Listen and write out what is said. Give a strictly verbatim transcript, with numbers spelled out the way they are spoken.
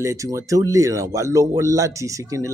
Tiwọn tó lè ràn wá lọ́wọ́ láti ṣe kíni.